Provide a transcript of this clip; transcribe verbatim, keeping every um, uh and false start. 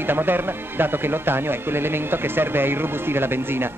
Vita moderna, dato che l'ottanio è quell'elemento che serve a irrobustire la benzina.